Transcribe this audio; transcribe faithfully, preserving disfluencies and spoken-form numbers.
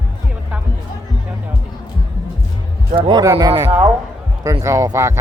ที่มันตามมันอยู่แถวๆติ โอ้นั่นนั่น ขาว เพิ่งเข้าฝา